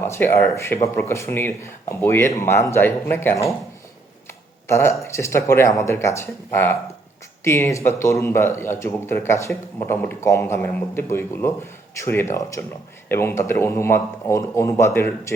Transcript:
আছে। আর সেবা প্রকাশনীর বইয়ের মান যাই হোক না কেন, তারা চেষ্টা করে আমাদের কাছে বা টিনেজ বা তরুণ বা যুবকদের কাছে মোটামুটি কম দামের মধ্যে বইগুলো ছড়িয়ে দেওয়ার জন্য এবং তাদের অনুবাদের যে।